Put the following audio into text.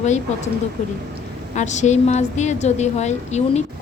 পছন্দ করি। আর সেই মাছ দিয়ে যদি হয় ইউনিক।